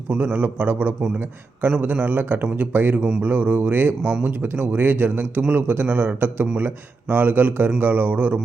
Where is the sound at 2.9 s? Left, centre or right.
Centre.